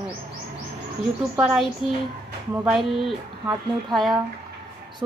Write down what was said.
YouTube पर आई थी, mobile हाथ में उठाया।